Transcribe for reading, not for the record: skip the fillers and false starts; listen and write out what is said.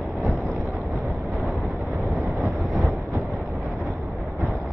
(no speech)